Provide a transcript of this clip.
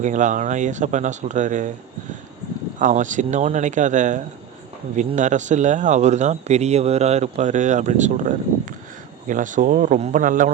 ஓகேங்களா? ஆனால் ஏசப்பா என்ன சொல்கிறாரு? அவன் சின்னவன் நினைக்காத, விண் அரசில் அவர் தான் பெரியவராக இருப்பார் அப்படின்னு சொல்கிறாரு. ஓகேங்களா? ஸோ ரொம்ப நல்லவனாக.